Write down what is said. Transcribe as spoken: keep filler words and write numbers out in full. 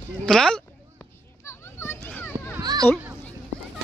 Talal.